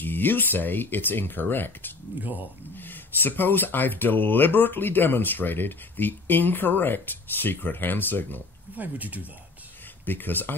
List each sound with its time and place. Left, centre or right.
0.0 s speech: left
2.1 s speech: right
2.7 s speech: left
8.7 s speech: right
10.0 s speech: left